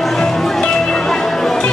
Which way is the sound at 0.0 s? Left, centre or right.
Centre.